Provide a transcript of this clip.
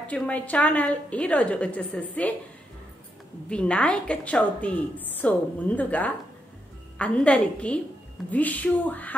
To my channel. ఈరోజు వచ్చేసేసి Vinayaka Chavithi. So ముందుగా అందరికీ విష్ you.